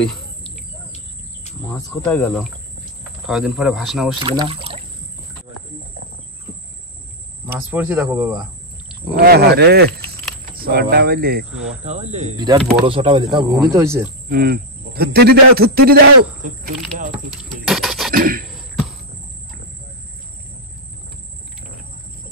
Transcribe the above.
মাছ কোথায় গেল? কয়েকদিন পরে ভাসনা বসে দিলাম। মাছ পড়েছে দেখো বাবা। আরে ছটা বাইলে, বিরাট বড় ছটা বাইলে, তা বলি তো হয়েছে। থুত্তিরি দাও, থুত্তিরি দাও।